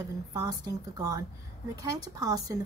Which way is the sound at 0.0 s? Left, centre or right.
Centre.